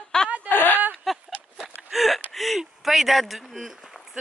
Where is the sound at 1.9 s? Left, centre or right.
Centre.